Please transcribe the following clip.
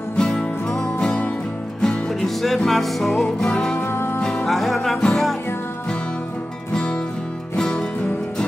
When you set my soul free, I have not forgotten.